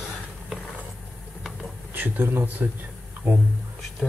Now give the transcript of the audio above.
14 Ом.